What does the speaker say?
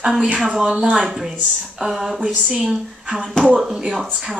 And we have our libraries. We've seen how important the Arts Council